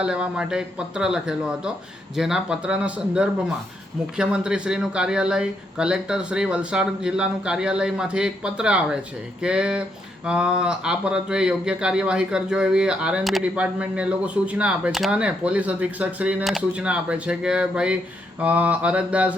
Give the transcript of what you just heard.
લેવા માટે એક પત્ર લખેલો હતો, જેના પત્રના સંદર્ભમાં મુખ્યમંત્રી શ્રીનું કાર્યાલય, કલેક્ટર શ્રી વલસાડ જિલ્લાનું કાર્યાલયમાંથી એક પત્ર આવે છે કે આ પરત્વે યોગ્ય કાર્યવાહી કરજો એવી આરએનબી ડિપાર્ટમેન્ટને એ લોકો સૂચના આપે છે અને પોલીસ અધિક્ષક શ્રીને સૂચના આપે છે કે ભાઈ, અરજદાર.